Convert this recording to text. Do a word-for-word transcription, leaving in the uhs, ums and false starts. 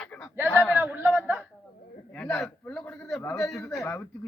ஏன் சாமி, நான் உள்ள வந்தா? இல்ல, புள்ள கொடுக்கறது எப்படி தெரியுது? வவுத்துக்கு.